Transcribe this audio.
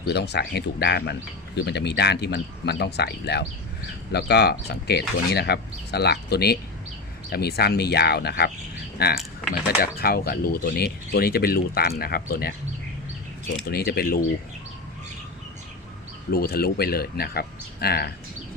คือต้องใส่ให้ถูกด้านมัน คือมันจะมีด้านที่มันต้องใส่อยู่แล้ว แล้วก็สังเกตตัวนี้นะครับ สลักตัวนี้ จะมีสั้นมียาวนะครับ มันก็จะเข้ากับรูตัวนี้ ตัวนี้จะเป็นรูตันนะครับ ตัวเนี้ย ส่วนตัวนี้จะเป็นรูทะลุไปเลยนะครับ